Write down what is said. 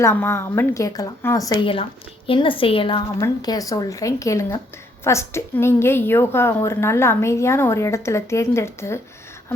அப்படின்னு கேட்கலாம். செய்யலாம். என்ன செய்யலாம் அப்படின்னு சொல்கிறேன், கேளுங்க. ஃபஸ்ட்டு நீங்கள் யோகா ஒரு நல்ல அமைதியான ஒரு இடத்துல தேர்ந்தெடுத்து.